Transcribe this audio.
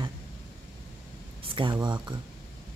Skywalker.